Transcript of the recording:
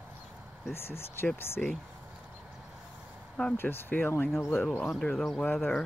This is Gypsy. I'm just feeling a little under the weather.